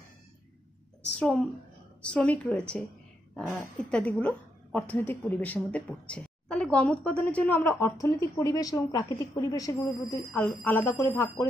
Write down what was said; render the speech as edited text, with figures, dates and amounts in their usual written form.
শ্রমিক রয়েছে ইত্যাদিগুলো অর্থনৈতিক পরিবেশের মধ্যে পড়ছে। তাহলে গম উৎপাদনের জন্য আমরা অর্থনৈতিক পরিবেশ এবং প্রাকৃতিক পরিবেশেরগুলোর মধ্যে আলাদা করে ভাগ করে।